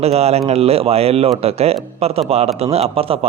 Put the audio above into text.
കാലങ്ങളിൽ വയലിലോട്ടൊക്കെ ഇപ്പുറത്തെ പാടത്തുനിന്ന് അപ്പുറത്തെ.